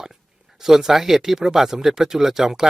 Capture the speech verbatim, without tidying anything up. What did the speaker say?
ส่วนสาเหตุที่พระบาทสมเด็จพระจุลจอมเกล้า